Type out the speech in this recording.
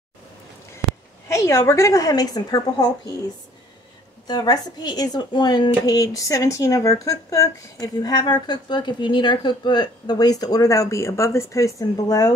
Hey y'all, we're gonna go ahead and make some purplehull peas. The recipe is on page 17 of our cookbook. If you have our cookbook, if you need our cookbook, the ways to order that will be above this post and below.